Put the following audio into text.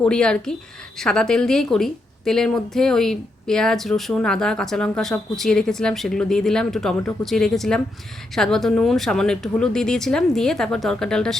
করি আর কি, সাদা তেল দিয়েই করি। তেলের মধ্যে ওই পেঁয়াজ, রসুন, আদা, কাঁচা লঙ্কা সব কুচিয়ে রেখেছিলাম, সেগুলো দিয়ে দিলাম। একটু টমেটো কুচিয়ে রেখেছিলাম, স্বাদ মতো নুন, সামান্য একটু হলুদ দিয়ে দিয়েছিলাম। দিয়ে তারপর তরকার ডালটা।